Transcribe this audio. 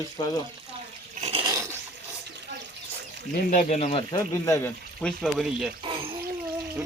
પુષ્પા જો, બિંદાબેન અમારે છે, બિંદાબેન પુષ્પા બની ગયા.